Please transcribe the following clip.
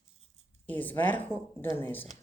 І зверху донизу.